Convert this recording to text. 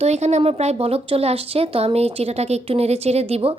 তো এখানে আমার প্রায় বলক চলে আসছে। তো আমি চিড়াটাকে একটু নেড়ে চেড়ে দিব।